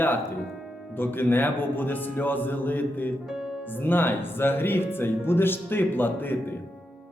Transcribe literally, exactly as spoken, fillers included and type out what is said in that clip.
Доки небо буде сльози лити, знай, за гріх цей будеш ти платити.